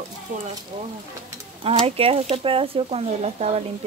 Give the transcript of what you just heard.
Por las hojas. Ay, que eso se pedació cuando la estaba limpiando.